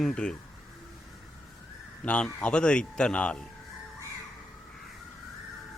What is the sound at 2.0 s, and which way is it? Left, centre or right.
Speech, centre.